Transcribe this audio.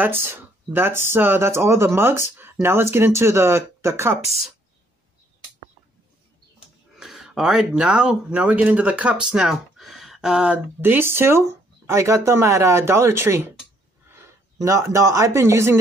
That's all the mugs. Now let's get into the cups. All right, now we get into the cups now. These two, I got them at Dollar Tree. Now I've been using